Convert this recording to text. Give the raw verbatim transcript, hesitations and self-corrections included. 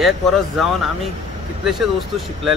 एक वरस जावन आमी कितलेशेच वस्तू शिकलेले.